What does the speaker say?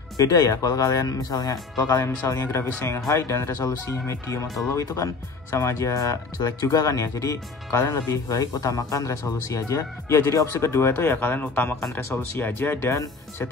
Beda ya kalau kalian misalnya grafisnya yang high dan resolusinya medium atau low, itu kan sama aja jelek juga kan ya. Jadi kalian lebih baik utamakan resolusi aja. Ya, jadi opsi kedua itu ya kalian utamakan resolusi aja dan.